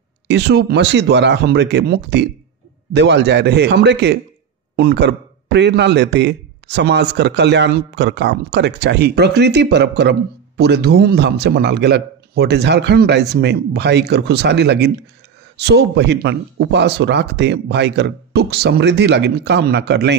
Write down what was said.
यीशु मसीह द्वारा हमरे के मुक्ति देवाल जाए रहे। हमरे के उनकर प्रेरणा लेते समाज कर कल्याण कर काम करे चाहिए। प्रकृति परब करम पूरे धूमधाम से मनाल गेलक। गोटे झारखंड राज्य में भाई कर खुशहाली लगिन सो बहिन मन उपास राखते भाई कर सुख समृद्धि लगिन कामना कर लें।